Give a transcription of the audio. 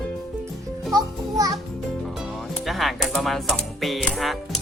6 ขวบ อ๋อ จะห่างกันประมาณ 2 ปีนะฮะ